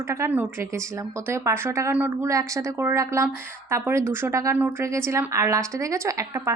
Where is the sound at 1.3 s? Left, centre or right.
Right.